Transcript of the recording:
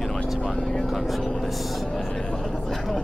いうのが一番の感想です。